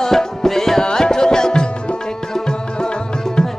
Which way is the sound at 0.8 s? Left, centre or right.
Left.